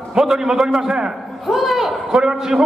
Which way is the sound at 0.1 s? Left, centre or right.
Centre.